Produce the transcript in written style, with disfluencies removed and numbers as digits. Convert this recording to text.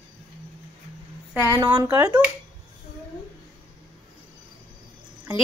Fan on कर दूं?